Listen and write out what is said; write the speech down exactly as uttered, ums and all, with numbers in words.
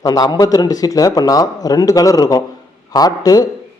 அந்த ஐம்பத்தி ரெண்டு சீட்டில் இப்போ நான் ரெண்டு கலர் இருக்கும், ஹாட்டு.